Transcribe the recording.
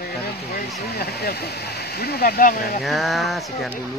Dan ditunggu sama orang tuanya. Kiranya sekian dulu.